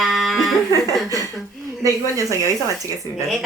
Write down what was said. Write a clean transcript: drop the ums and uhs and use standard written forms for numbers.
네, 이번 영상 여기서 마치겠습니다. 네.